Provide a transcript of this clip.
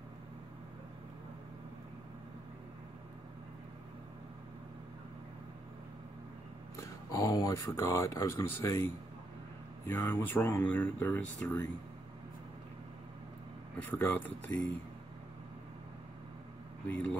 Oh, I forgot. I was going to say, yeah, I was wrong. There is three. I forgot that the